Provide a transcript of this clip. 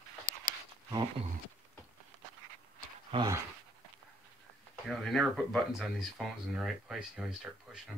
Uh-oh. You know, they never put buttons on these phones in the right place. You know, you start pushing them.